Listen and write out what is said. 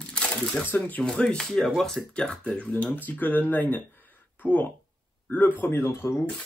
de personnes qui ont réussi à avoir cette carte. Je vous donne un petit code online pour le premier d'entre vous.